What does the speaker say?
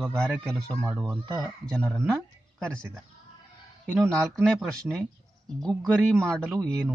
ಗಾರೆ ಕೆಲಸ ಮಾಡುವಂಥ ಜನರನ್ನು ಕರೆಸಿದ. ಇನ್ನು ನಾಲ್ಕನೇ ಪ್ರಶ್ನೆ, ಗುಗ್ಗರಿ ಮಾಡಲು ಏನು?